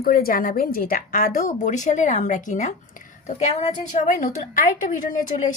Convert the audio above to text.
করে জানাবেন যে এটা আদৌ বরিশালের আমরা কিনা। তো কেমন আছেন সবাই? নতুন আরেকটা ভিডিও নিয়ে চলে।